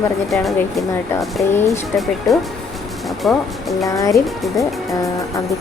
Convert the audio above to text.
പറഞ്ഞിട്ടാണ് കഴിക്കുന്നത് കേട്ടോ. അത്രയും ഇഷ്ടപ്പെട്ടു. അപ്പോൾ എല്ലാവരും ഇത്.